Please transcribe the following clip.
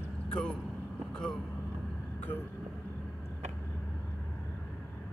Cool, cool, cool.